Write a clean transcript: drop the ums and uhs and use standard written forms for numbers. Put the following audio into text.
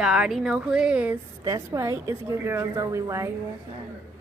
I already know who it is. That's right. It's your girl, Zoe White.